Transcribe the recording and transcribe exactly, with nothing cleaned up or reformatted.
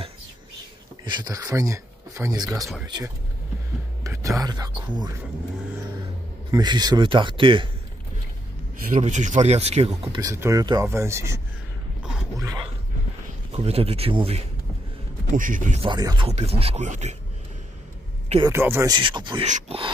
Jeszcze tak fajnie, fajnie zgasła, wiecie? Petarda, kurwa. Myślisz sobie tak, ty, zrobię coś wariackiego, kupię sobie Toyota Avensis. Kurwa. Kobieta do ciebie mówi, musisz być wariat, chłopie, w łóżku, jak ty Toyota Avensis kupujesz.